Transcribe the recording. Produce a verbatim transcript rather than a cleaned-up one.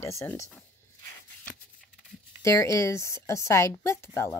Isn't. There is a side with vellum.